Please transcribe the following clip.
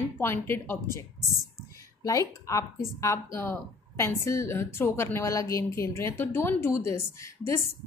Pointed objects. Like आप pencil throw करने वाला गेम खेल रहे हैं तो don't do this. This.